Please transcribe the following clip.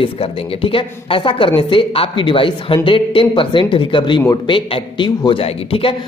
कर देंगे, ठीक है। ऐसा करने से आपकी device 110% recovery mode पे एक्टिव हो जाएगी, ठीक है।